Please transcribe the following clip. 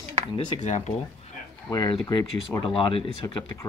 In this example, where the grape juice or Dilaudid is hooked up the